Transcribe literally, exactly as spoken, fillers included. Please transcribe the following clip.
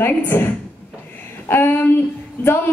Bedankt. Um, dan.